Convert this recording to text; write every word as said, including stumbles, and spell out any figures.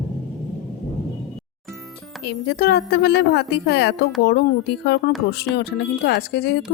এমনিতে তো রাত্রেবেলায় ভাতই খাই, এত গরম রুটি খাওয়ার কোনো প্রশ্নই ওঠে না, কিন্তু আজকে যেহেতু।